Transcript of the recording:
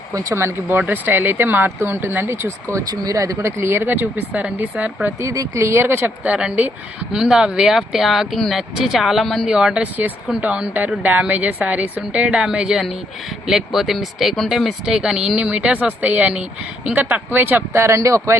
కొంచెం మనకి border style అయితే మారుతూ ఉంటుందండి. చూసుకోవచ్చు మీరు. అది కూడా క్లియర్గా చూపిస్తారండి సార్. ప్రతిదీ క్లియర్గా చెప్తారండి. ముందు ఆ way of talking నచ్చి చాలామంది ఆర్డర్స్ చేసుకుంటూ ఉంటారు. డ్యామేజెస్ శారీస్ ఉంటే డ్యామేజ్ అని, లేకపోతే మిస్టేక్ ఉంటే మిస్టేక్ అని, ఇన్ని మీటర్స్ వస్తాయి అని ఇంకా తక్కువే చెప్తారండి. ఒకవేళ.